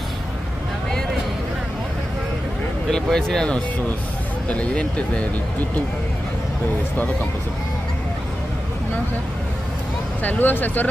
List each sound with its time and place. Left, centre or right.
2.9 s speech: centre
10.2 s speech: left